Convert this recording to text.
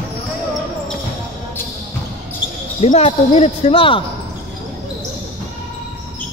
Lima, 2 minutes, lima.